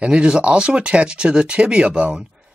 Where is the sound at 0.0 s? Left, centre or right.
Centre.